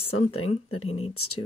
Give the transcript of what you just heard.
Something that he needs to